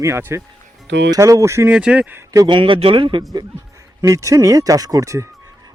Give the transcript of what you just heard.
আছে। তো শ্যালো বসিয়ে নিয়েছে, কেউ গঙ্গার জলের নিচ্ছে, নিয়ে চাষ করছে।